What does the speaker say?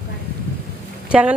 Jangan.